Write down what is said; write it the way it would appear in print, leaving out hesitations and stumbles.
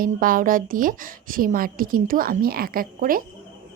Powder দিয়ে সেই মাটি কিন্তু আমি এক এক করে।